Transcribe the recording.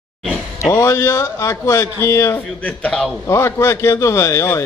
Olha a cuequinha. Fio dental. Olha a cuequinha do velho, olha.